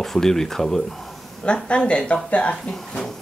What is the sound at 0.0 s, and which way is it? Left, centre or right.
Speech, centre.